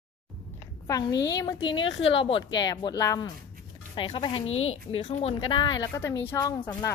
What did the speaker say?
ฝั่งนี้เมื่อกี้นี่ก็คือเราบดแกบบดลำใส่เข้าไปทางนี้หรือข้างบนก็ได้ แล้วก็จะมีช่องสำหรับ